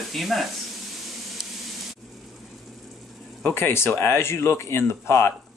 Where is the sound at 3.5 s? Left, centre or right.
Left.